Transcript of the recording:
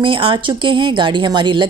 में आ चुके हैं, गाड़ी हमारी लग।